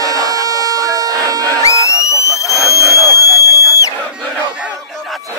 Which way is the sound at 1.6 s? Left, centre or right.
Left.